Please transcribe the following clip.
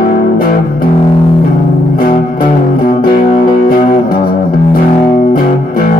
(no speech)